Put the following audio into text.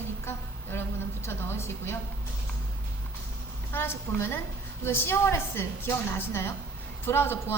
테니까 여러분은 붙여 넣으시고요. 하나씩 보면은 우선 CORS 기억나시나요? 브라우저 보안.